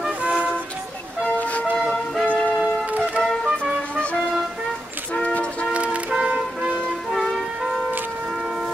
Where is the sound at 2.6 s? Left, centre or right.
Right.